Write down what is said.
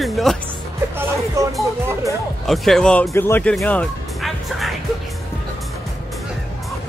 You're nuts. I thought I was going in the water. Okay, well, good luck getting out. I'm trying.